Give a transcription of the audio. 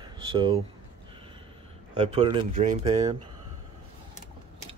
So I put it in a drain pan.